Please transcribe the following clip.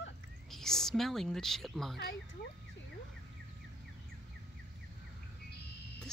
He's smelling the chipmunk. I told you.